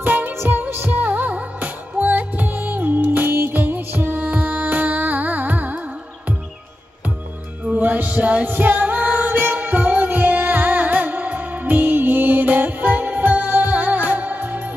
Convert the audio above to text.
在桥上，我听你歌唱。我说桥边姑娘，你的芬芳。